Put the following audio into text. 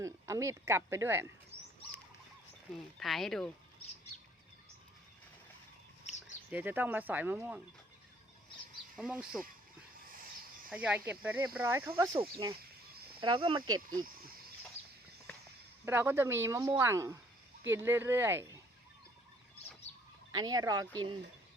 เอามีดกลับไปด้วย นี่ถ่ายให้ดู เดี๋ยวจะต้องมาสอยมะม่วง มะม่วงสุก ทยอยเก็บไปเรียบร้อยเขาก็สุกไง เราก็มาเก็บอีก เราก็จะมีมะม่วงกินเรื่อยๆ อันนี้รอกิน